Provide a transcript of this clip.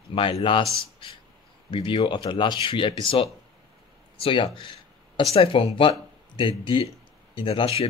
My last review of the last three episodes. So yeah, aside from what they did in the last three.